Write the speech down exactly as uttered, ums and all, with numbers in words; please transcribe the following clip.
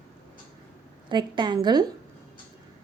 Rectangle.